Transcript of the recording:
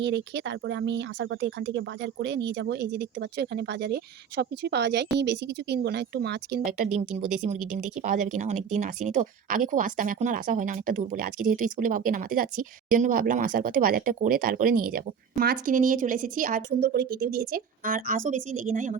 নিয়ে রেখে তারপরে আমি আসার পথে এখান থেকে বাজার করে নিয়ে যাব। এই যে দেখতে পাচ্ছ এখানে বাজারে সবকিছুই পাওয়া যায়। আমি বেশি কিছু কিনবো না, একটু মাছ কিনবো, একটা ডিম কিনবো, দেশি মুরগির ডিম, দেখি পাওয়া যাবে কিনা। অনেকদিন আসিনি তো, আগে খুব আসতাম, এখন আর আসা হয় না, অনেকটা দূর বলে। আজকে যেহেতু স্কুলে বাবুকে নামাতে যাচ্ছি, এই জন্য ভাবলাম আসার পথে বাজারটা করে তারপরে নিয়ে যাব। মাছ কিনে নিয়ে চলে এসেছি, আর সুন্দর করে কেটেও দিয়েছে, আর আঁশও বেশি লেগে নাই আমার।